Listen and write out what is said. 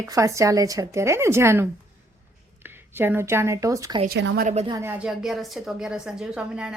Breakfast ચાલે છે અત્યારે ને. જાનુ ચા ને ટોસ્ટ ખાય છે અને અમારે બધાને આજે અગિયારસ છે, તો અગિયારસના જય સ્વામિનારાયણ.